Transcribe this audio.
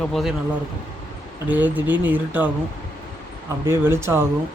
போதே நல்லாயிருக்கும். அப்படியே திடீர்னு இருட்டாகும், அப்படியே வெளிச்சம் ஆகும்.